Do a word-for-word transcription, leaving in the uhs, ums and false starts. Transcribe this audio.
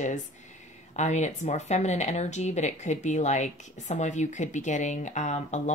I mean, it's more feminine energy, but it could be like some of you could be getting um, a loan.